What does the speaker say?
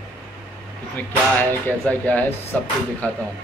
इसमें क्या है, कैसा क्या है, सब कुछ दिखाता हूँ।